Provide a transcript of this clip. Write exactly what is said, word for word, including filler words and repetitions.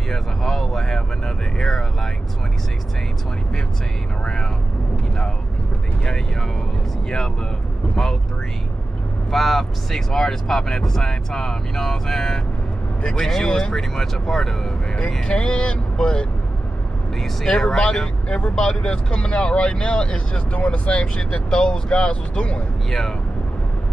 As a whole will have another era like twenty sixteen, twenty fifteen around, you know, the Yayos, Yella, Mo three, five, six artists popping at the same time, you know what I'm saying? Which It can. You was pretty much a part of. It can, but do you see everybody, that right now? Everybody that's coming out right now is just doing the same shit that those guys was doing. Yeah.